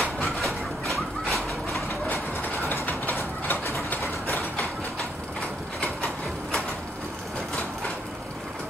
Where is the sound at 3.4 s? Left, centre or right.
Left.